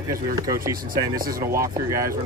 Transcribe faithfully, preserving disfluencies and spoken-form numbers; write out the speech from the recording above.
We heard Coach Eason saying this isn't a walkthrough, guys. We're